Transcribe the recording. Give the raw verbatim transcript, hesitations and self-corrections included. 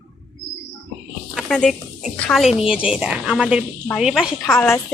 আপনাদের খালে নিয়ে যাই, দাঁড়ান, আমাদের বাড়ির পাশে খাল আছে।